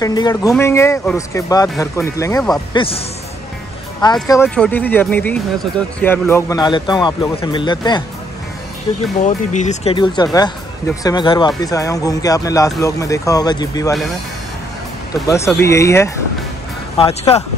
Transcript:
चंडीगढ़ घूमेंगे और उसके बाद घर को निकलेंगे वापस। आज का बस छोटी सी जर्नी थी, मैंने सोचा यार व्लॉग बना लेता हूँ, आप लोगों से मिल लेते हैं, क्योंकि बहुत ही बिजी स्केड्यूल चल रहा है जब से मैं घर वापस आया हूँ घूम के। आपने लास्ट व्लॉग में देखा होगा जिब्बी वाले में। तो बस अभी यही है आज का।